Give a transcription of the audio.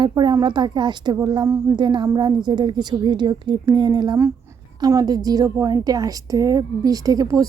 তারপরে আমরা তাকে আসতে বললাম, দেন আমরা নিজেদের কিছু ভিডিও ক্লিপ নিয়ে নিলাম। আমাদের জিরো পয়েন্টে আসতে 20 থেকে 25।